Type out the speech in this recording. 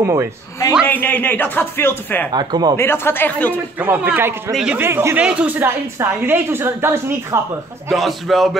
Homo is. Nee, nee, nee, nee, dat gaat veel te ver. Ah, kom op. Nee, dat gaat echt veel te ver. Kom op, de kijkers willen... Nee, je weet hoe ze daarin staan. Je weet hoe ze dat is niet grappig. Dat is wel een